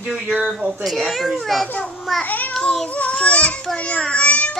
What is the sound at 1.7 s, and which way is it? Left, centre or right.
Speech, left.